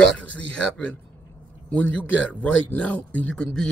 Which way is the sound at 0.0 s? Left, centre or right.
Centre.